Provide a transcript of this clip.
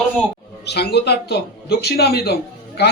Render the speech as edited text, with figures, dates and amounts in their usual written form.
কর্ম সাঙ্গতার্থ দক্ষিণামিদং।